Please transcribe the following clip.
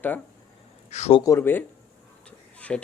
Show করবে। সেটা।